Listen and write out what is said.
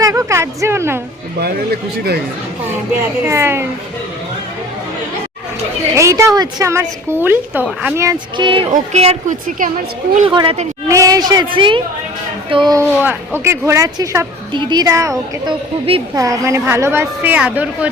দেখো কাঁদছেও না। বাইরে এলে খুশি থাকে। হ্যাঁ, এইটা হচ্ছে আমার স্কুল। তো আমি আজকে ওকে আর কুচিকে আমার স্কুল ঘোরাতে নিয়ে এসেছি। তো ওকে ঘোরাচ্ছি, সব দিদিরা ওকে তো খুবই মানে ভালোবাসছে, আদর করছে।